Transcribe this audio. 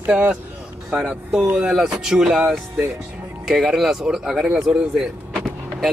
Para todas las chulas de que agarren las órdenes de.